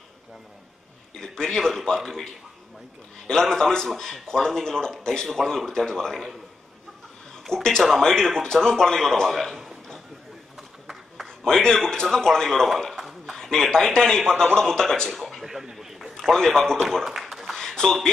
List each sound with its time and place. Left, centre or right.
1.1 s speech: centre
3.3 s speech: centre
7.4 s speech: centre
9.3 s a man's voice: centre
11.2 s speech: centre
12.9 s a sound: centre
13.4 s speech: centre
15.0 s speech: centre
15.6 s a sound: centre
16.2 s speech: centre
17.0 s a sound: centre
17.6 s a sound: centre